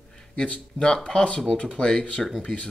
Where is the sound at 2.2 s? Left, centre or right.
Centre.